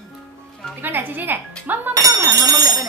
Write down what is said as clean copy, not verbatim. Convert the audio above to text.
Đi con này chị này, mâm mâm mâm hả, mâm mâm lại.